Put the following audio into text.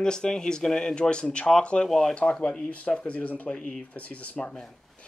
This thing, he's going to enjoy some chocolate while I talk about Eve stuff because he doesn't play Eve because he's a smart man.